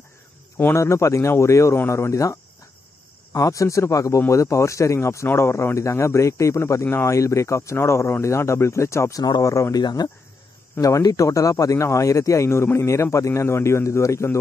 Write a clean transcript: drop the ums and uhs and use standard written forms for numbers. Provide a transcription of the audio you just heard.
ஓனர்னு பார்த்தீங்கன்னா ஒரே ஒரு ஓனர் வண்டி தான். ஆப்ஷன்ஸ்னு பார்க்க போகும்போது பவர் ஸ்டேரிங் ஆப்ஷனோட வர்ற வண்டி தாங்க. பிரேக் டைப்னு பார்த்தீங்கன்னா ஆயில் பிரேக் ஆப்ஷனோட வர்ற வண்டி தான். டபுள் கிளச் ஆப்ஷனோட வர்ற வண்டி தாங்க. இந்த வண்டி டோட்டலாக பார்த்தீங்கன்னா 1500 மணி நேரம் பார்த்தீங்கன்னா இந்த வண்டி வந்து இது வரைக்கும் வந்து.